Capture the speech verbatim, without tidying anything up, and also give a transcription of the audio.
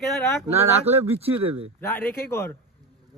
রাখ। না রাখলে বিছিয়ে দেবে। রা- রেখেই কর।